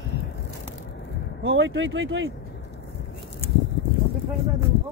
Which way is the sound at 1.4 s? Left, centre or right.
Right.